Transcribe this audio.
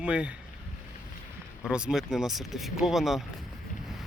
Розмитнена, сертифікована.